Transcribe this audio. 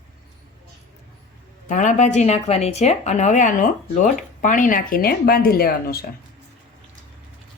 ધાણા ભાજી નાખવાની છે અને હવે આનો લોટ પાણી નાખીને બાંધી લેવાનો છે.